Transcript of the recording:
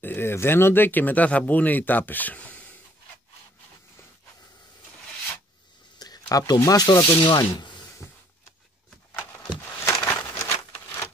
Δένονται και μετά θα μπουν οι τάπες. Από το μάστορα τον Ιωάννη.